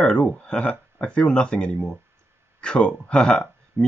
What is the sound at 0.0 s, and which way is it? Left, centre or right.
Speech, centre.